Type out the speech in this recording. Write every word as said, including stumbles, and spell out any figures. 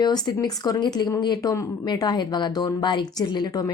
व्यवस्थित मिक्स करून घेतली की मग हे टोमॅटो आहेत बघा, दोन बारीक चिरलेले टोमॅटो.